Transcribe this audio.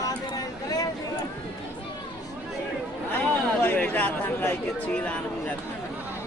हाँ, जाता like kecil anu.